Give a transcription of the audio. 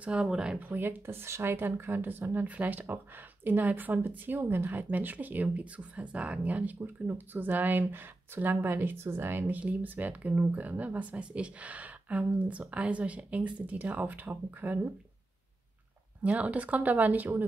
Zu haben oder ein Projekt, das scheitern könnte, sondern vielleicht auch innerhalb von Beziehungen halt menschlich irgendwie zu versagen, ja, nicht gut genug zu sein, zu langweilig zu sein, nicht liebenswert genug, ne, was weiß ich. So all solche Ängste, die da auftauchen können. Ja, und das kommt aber nicht ohne